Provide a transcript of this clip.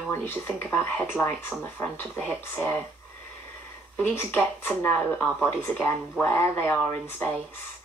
I want you to think about headlights on the front of the hips here. We need to get to know our bodies again, where they are in space.